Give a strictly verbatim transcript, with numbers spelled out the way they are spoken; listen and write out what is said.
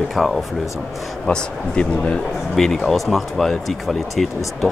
K-Auflösung, was in dem Sinne wenig ausmacht, weil die Qualität ist doch